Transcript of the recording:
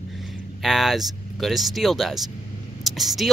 as good as steel does. Steel.